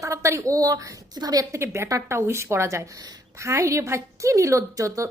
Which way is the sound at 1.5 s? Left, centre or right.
Right.